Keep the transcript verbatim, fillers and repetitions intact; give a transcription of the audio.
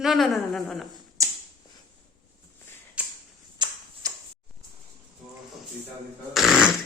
No no no no no no.